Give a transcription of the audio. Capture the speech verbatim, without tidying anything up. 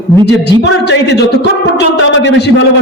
নিজের জীবনের চাইতে যতক্ষণ পর্যন্ত আমাকে বেশি ভালোবাসো।